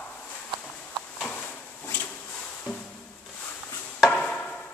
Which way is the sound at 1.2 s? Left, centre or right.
Centre.